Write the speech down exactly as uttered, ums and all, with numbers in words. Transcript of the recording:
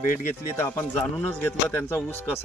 भेट घेतली तर आपण जाणूनच घेतलं त्यांचा ऊस कसा.